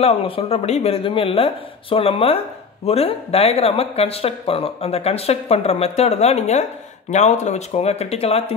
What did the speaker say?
அவங்க சொல்கிறபடி வேறு எதுவுமே இல்லை. ஸோ நம்ம ஒரு டயக்ராமை கன்ஸ்ட்ரக்ட் பண்ணணும். அந்த கன்ஸ்ட்ரக்ட் பண்ணுற மெத்தடு தான் நீங்கள் ஞாபகத்தில் வச்சுக்கோங்க. கிரிட்டிக்கலாக.